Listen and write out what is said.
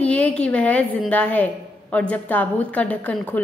लिए कि वह जिंदा है। और जब ताबूत का ढक्कन खुला।